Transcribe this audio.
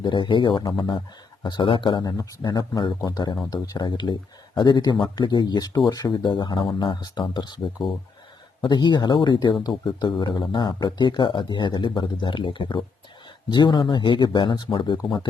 ಹೇಗೆ ಅವರು ನಮ್ಮನ್ನು ಸದಾಕಾಲ ನೆನಪಿನಲ್ಲಿ ಇಟ್ಕೊತಾರೆ ಅನ್ನುವಂಥ ವಿಚಾರ ಆಗಿರಲಿ, ಅದೇ ರೀತಿ ಮಕ್ಕಳಿಗೆ ಎಷ್ಟು ವರ್ಷವಿದ್ದಾಗ ಹಣವನ್ನು ಹಸ್ತಾಂತರಿಸಬೇಕು, ಮತ್ತು ಹೀಗೆ ಹಲವು ರೀತಿಯಾದಂಥ ಉಪಯುಕ್ತ ವಿವರಗಳನ್ನು ಪ್ರತ್ಯೇಕ ಅಧ್ಯಾಯದಲ್ಲಿ ಬರೆದಿದ್ದಾರೆ ಲೇಖಕರು. ಜೀವನವನ್ನು ಹೇಗೆ ಬ್ಯಾಲೆನ್ಸ್ ಮಾಡಬೇಕು ಮತ್ತು.